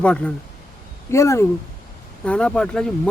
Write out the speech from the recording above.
पाटलांना. गेला निघून. नाना पाटलाची.